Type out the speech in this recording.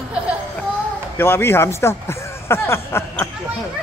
You're like a wee hamster.